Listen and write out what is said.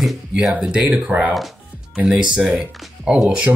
You have the data crowd, and they say, oh, well, show